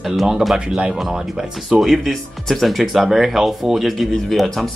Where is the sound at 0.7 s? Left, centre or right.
Right.